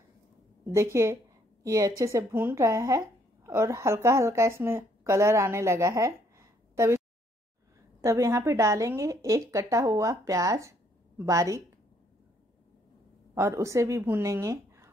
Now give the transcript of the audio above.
देखिए ये अच्छे से भून रहा है और हल्का हल्का इसमें कलर आने लगा है। तब यहाँ पे डालेंगे एक कटा हुआ प्याज बारीक और उसे भी भूनेंगे।